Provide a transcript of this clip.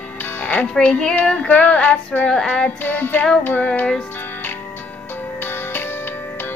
And for you, girl, I swear I do the worst.